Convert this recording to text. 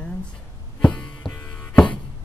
Hands.